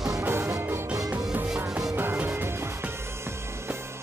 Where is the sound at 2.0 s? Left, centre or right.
Right.